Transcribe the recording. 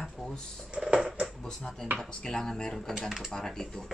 Tapos, ubos natin. Tapos, kailangan mayroon kang ganito para dito.